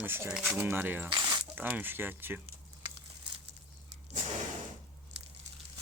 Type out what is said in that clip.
Üçkağıtçı bunlar ya. Tam üçkağıtçı.